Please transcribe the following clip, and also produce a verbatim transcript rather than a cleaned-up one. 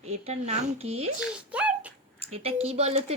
এটার নাম কি? এটা কি বলো তো?